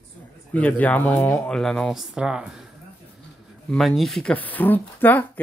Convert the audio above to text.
Qui abbiamo la nostra magnifica frutta.